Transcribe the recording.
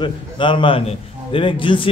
Нормальный. Demak, jinsiy.